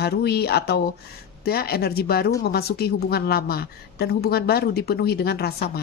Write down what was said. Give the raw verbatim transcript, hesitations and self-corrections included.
Atau ya, energi baru memasuki hubungan lama, dan hubungan baru dipenuhi dengan rasa.